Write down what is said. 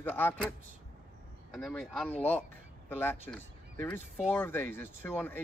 The RClips, and then we unlock the latches. There is four of these. There's two on